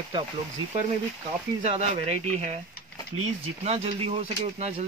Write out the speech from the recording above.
सकते हैं आप लोग। जीपर में भी काफ़ी ज़्यादा वैरायटी है। प्लीज़ जितना जल्दी हो सके उतना जल्दी।